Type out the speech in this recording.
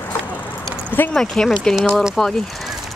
I think my camera's getting a little foggy.